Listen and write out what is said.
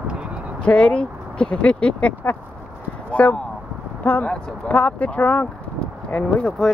Katie? Katie. Wow. So pop the trunk and we can put